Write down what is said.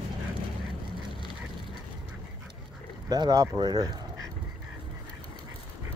Bad operator.